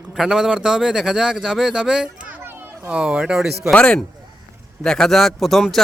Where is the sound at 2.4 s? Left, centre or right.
Right.